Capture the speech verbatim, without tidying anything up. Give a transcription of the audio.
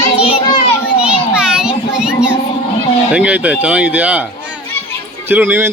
ಹೆಂಗೈತೆ? ಚೆನ್ನಾಗಿದ್ಯಾ? ಚಿರು, ನೀವೇನು?